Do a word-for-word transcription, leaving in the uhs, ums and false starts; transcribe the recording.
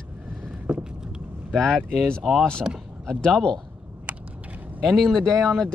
That is awesome. A double. Ending the day on a